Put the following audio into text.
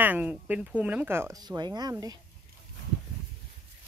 างเป็นภูมิแล้วมันก็สวยงามเด้